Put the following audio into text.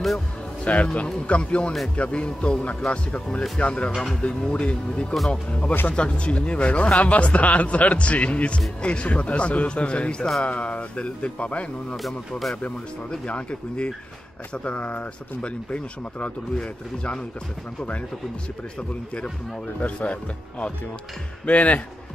Certo. Un campione che ha vinto una classica come le Fiandre, avevamo dei muri, mi dicono, abbastanza arcigni, vero? Abbastanza arcigni, sì. E soprattutto anche uno specialista del pavè, noi non abbiamo il pavè, abbiamo le strade bianche, quindi è stato un bel impegno, insomma, tra l'altro lui è trevigiano di Castelfranco Veneto, quindi si presta volentieri a promuovere il Perfetto, ottimo. Bene.